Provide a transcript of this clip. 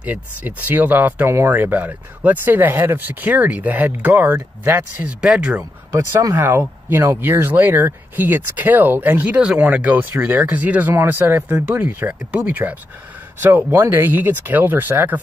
It's sealed off, don't worry about it. Let's say the head of security, the head guard, that's his bedroom. But somehow, you know, years later, he gets killed and he doesn't want to go through there because he doesn't want to set up the booby traps. So one day he gets killed or sacrificed.